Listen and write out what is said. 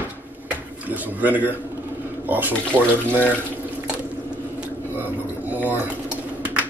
Get some vinegar. Also pour that in there. A little bit more.